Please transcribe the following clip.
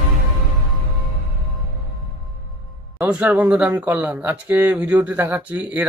নমস্কার বন্ধুরা, আমি কল্যাণ। আজকে ভিডিওটি দেখাচ্ছি এর।